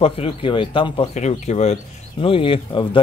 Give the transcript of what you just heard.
Похрюкивает, там похрюкивает. Ну и в